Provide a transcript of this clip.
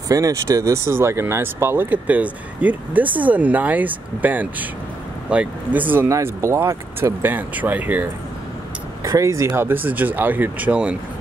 Finished it. This is like a nice spot. Look at this. This is a nice bench. Like, this is a nice block to bench right here. Crazy how this is just out here chilling.